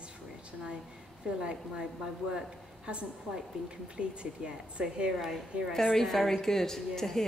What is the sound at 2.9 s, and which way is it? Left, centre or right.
A woman's voice, right.